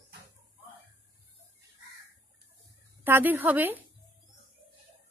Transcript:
তাদের হবে।